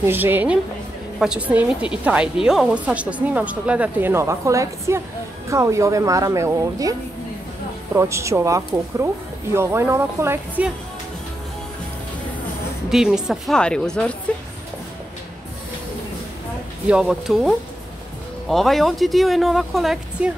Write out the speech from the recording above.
Sniženjem, pa ću snimiti i taj dio. Ovo sad što snimam, što gledate, je nova kolekcija, kao i ove marame ovdje. Proći ću ovako u krug i ovo je nova kolekcija. Divni safari uzorci. I ovo tu. Ovaj ovdje dio je nova kolekcija.